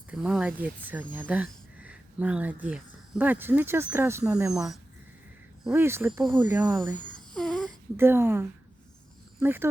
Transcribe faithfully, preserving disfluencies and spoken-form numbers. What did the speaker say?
Ти молодець сьогодні, да? Молодець. Бач, нічого страшного нема. Вийшли, погуляли. Да. Ніхто.